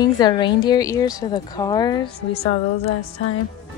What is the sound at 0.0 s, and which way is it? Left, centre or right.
A woman's voice, centre.